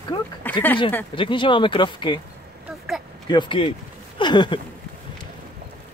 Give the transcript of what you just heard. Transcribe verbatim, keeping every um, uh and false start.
Kuk. Řekni, že, řekni, že máme krovky. Krovky. Krovky.